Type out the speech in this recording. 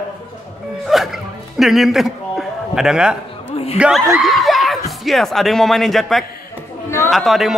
Dia ngintip. Ada nggak? Gak punya. Yes, yes. Ada yang mau mainin jetpack? No. Atau ada yang mau